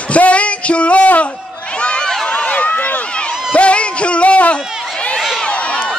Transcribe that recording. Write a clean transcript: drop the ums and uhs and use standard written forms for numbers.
Thank you, Lord. Thank you, Lord.